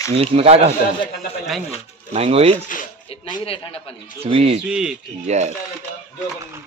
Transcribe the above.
English में क्या कहते हैं? Mango. Mango is इतना ही रहे ठंडा पानी। Sweet. Sweet. Yes.